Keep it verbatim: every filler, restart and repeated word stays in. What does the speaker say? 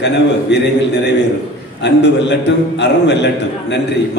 கனவு விரைவில் நிறைவேறும். அன்பு வெல்லட்டும், அறம் வெல்லட்டும். நன்றி.